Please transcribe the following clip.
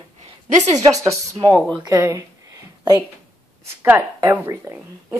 This is just a small, okay? Like, it's got everything.